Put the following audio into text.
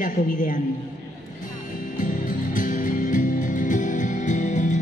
Bidean.